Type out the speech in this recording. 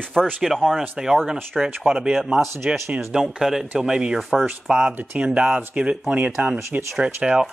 You first get a harness, they are going to stretch quite a bit. My suggestion is don't cut it until maybe your first 5 to 10 dives. Give it plenty of time to get stretched out.